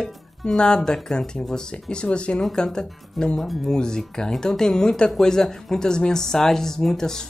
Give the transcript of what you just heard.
Nada canta em você. E se você não canta, não há música. Então tem muita coisa, muitas mensagens, muitas